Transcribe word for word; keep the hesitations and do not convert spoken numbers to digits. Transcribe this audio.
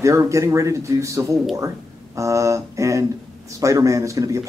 They're getting ready to do Civil War, uh, and Spider-Man is gonna be a